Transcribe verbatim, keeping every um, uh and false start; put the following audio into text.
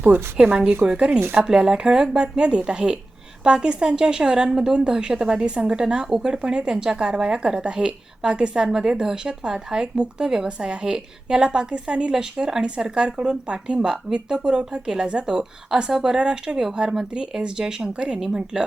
पूर हेमांगी कुलकर्णी आपल्याला ठळक बातम्या देत आहे. पाकिस्तानच्या शहरांमधून दहशतवादी संघटना उघडपणे त्यांच्या कारवाया करत आहे. पाकिस्तानमध्ये दहशतवाद हा एक मुक्त व्यवसाय आहे. याला पाकिस्तानी लष्कर आणि सरकारकडून पाठिंबा, वित्तपुरवठा केला जातो, असं परराष्ट्र व्यवहार मंत्री एस जयशंकर यांनी म्हटलं.